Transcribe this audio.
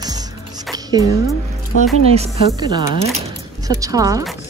It's cute. Love a nice polka dot. It's a top.